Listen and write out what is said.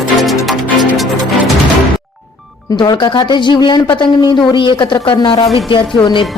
ધોળકા ખાતે જીવલેણ પતંગની દોરી એકત્ર કરનારા વિદ્યાર્થીઓને.